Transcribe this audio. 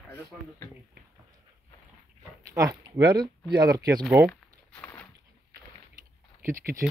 I just want to see. Ah, where did the other cats go? Kitty, kitty.